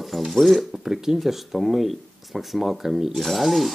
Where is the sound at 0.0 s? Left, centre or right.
Centre.